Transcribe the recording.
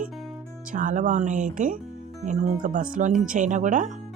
చాలా బాగున్నాయి. అయితే నేను ఇంకా బస్సులో నుంచి అయినా కూడా.